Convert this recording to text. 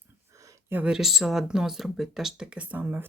Я вирішила дно зробити теж таке саме в